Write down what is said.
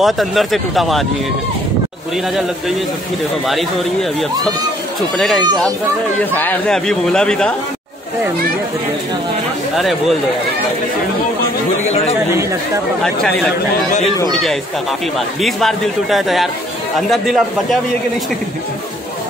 बहुत अंदर से टूटा हुआ आदमी है। बुरी नज़र लग गई है सबकी। देखो बारिश हो रही है अभी, अब सब छुपने का इंतजाम कर रहे हैं। ये शायर ने अभी बोला भी था। अरे बोल दो यार, अच्छा नहीं लगता है, दिल टूट गया इसका काफ़ी बार, 20 बार दिल टूटा है तो यार अंदर दिल अब बचा भी है कि नहीं।